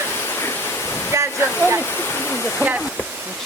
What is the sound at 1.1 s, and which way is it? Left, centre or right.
Waterfall, right.